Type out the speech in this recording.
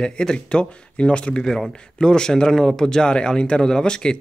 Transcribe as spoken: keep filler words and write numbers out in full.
E dritto il nostro biberon. Loro si andranno ad appoggiare all'interno della vaschetta.